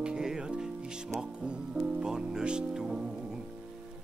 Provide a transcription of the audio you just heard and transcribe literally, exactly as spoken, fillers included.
Kært i smågrubernes dun.